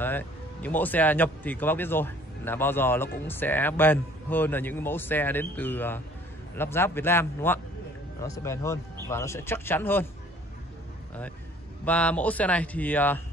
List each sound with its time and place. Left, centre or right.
0.0 s a man's voice: centre
11.8 s a man's voice: centre